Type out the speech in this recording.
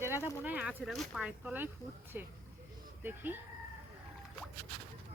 গাঁদা মনে হয় আছে, দেখো পায়ের তলায় ফুটছে, দেখি।